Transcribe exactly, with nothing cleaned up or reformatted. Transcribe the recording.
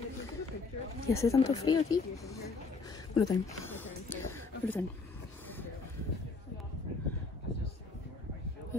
Y hace tanto frío aquí. Brutal. Brutal.